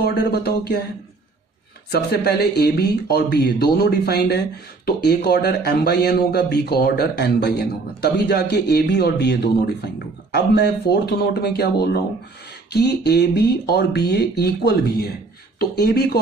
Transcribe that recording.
Order बताओ क्या है। सबसे पहले ए बी और बी ए दोनों डिफाइंड है, तो ए का order m by N होगा, बी का order N by N होगा, तभी जाके ए बी और बी ए दोनों डिफाइंड होगा। अब मैं फोर्थ नोट में क्या बोल रहा हूं कि ए बी और बी ए इक्वल भी है, तो ए बी का